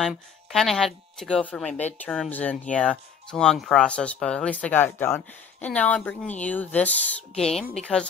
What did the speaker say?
Kind of had to go for my midterms, and yeah, it's a long process, but at least I got it done. And now I'm bringing you this game because